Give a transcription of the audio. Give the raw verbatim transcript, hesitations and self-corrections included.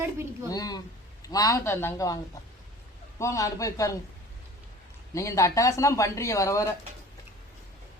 ம் வாங்கத்தா, இந்த அங்கே வாங்கத்தா, போங்க அங்கே போய் உட்காருங்க. நீங்கள் இந்த அட்டகாசம் தான் பண்ணுறீங்க வர வர.